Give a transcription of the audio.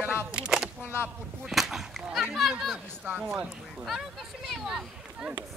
De la avut și până la putut, e multă distanță. Aruncă și mie.